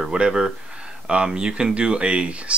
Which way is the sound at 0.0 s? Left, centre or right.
Centre.